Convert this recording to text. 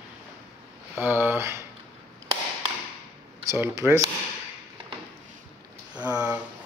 So I'll press.